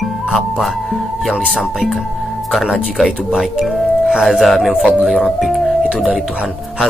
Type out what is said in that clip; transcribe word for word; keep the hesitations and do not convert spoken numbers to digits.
Apa yang disampaikan. Karena jika itu baik, hadza min fadli rabbik, itu dari Tuhan.